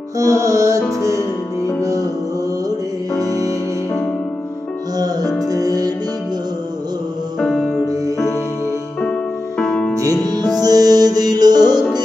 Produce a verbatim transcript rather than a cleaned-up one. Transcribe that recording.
हाथ निगोड़े, हाथ निगोड़े, जिन्स दिलों।